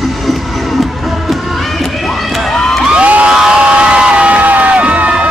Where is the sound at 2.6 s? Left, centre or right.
Centre.